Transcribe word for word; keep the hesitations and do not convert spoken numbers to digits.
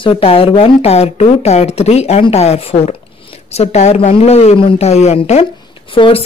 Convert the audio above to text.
So tier one, tier two, tier three and tier four. So tier వన్లో ఏముంటాయి అంటే four.